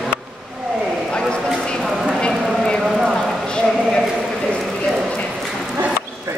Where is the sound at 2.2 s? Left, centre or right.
Centre.